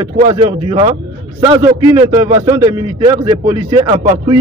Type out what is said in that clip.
3 heures durant, sans aucune intervention des militaires et policiers en patrouille.